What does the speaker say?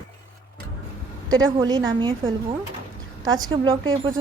তো এটা হলেই নামিয়ে ফেলবো। তো আজকে ব্লগটা এ পর্যন্ত।